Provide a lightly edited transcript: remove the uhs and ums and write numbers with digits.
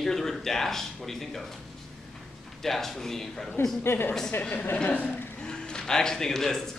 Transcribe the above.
You hear the word dash, what do you think of? Dash from The Incredibles, of course. I actually think of this. It's